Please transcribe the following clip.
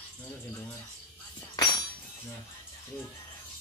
Nah, gendongan. Nah, terus.